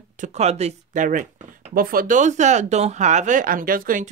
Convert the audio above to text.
to cut this direct. But for those that don't have it, I'm just going to